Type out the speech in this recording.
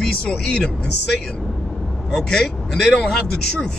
Esau, Edom, and Satan. Okay? And they don't have the truth.